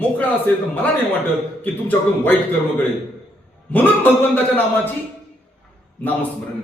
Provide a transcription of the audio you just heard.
मोकळा असेल तर मला नाही वाटत की तुमच्याकडून वाईट कर्म घडेल. म्हणून भगवंताच्या नामाची नामस्मरण.